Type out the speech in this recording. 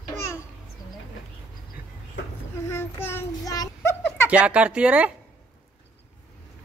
क्या करती है रे?